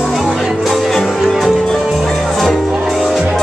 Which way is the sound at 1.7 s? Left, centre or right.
Centre.